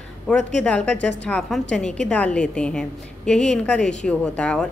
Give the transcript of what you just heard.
उड़द की दाल का just half हम चने की दाल लेते हैं, यही इनका रेशियो होता है। और